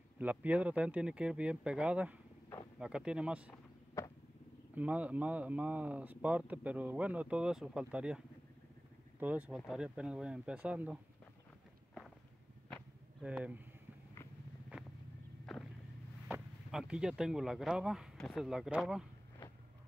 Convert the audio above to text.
La piedra también tiene que ir bien pegada. Acá tiene más parte, pero bueno, todo eso faltaría. Todo eso faltaría, apenas voy empezando. Aquí ya tengo la grava, esta es la grava.